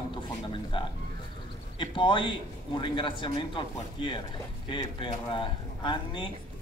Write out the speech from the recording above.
Fondamentale. E poi un ringraziamento al quartiere che per anni